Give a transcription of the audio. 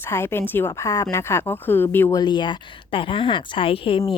ใช้เป็นชีวภาพนะคะ ก็คือบิวเวอเรีย แต่ถ้าหากใช้เคมี